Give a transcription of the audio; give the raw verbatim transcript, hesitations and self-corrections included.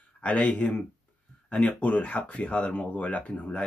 عليهم أن يقولوا الحق في هذا الموضوع، لكنهم لا.